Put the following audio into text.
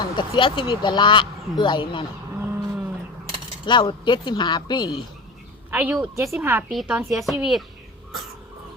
ก็เสียชีวิตแล้วละเอื่อยนั่น อืม เรา75 ปี อายุ75 ปีตอนเสียชีวิต